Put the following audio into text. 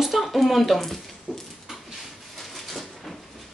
Gustan un montón.